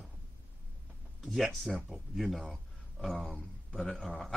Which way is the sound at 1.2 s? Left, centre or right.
Centre.